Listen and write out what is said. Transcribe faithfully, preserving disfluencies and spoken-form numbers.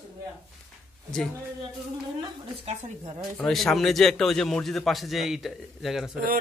জি, ওই সামনে যে একটা ওই যে মসজিদের পাশে যে জায়গাটা আছে।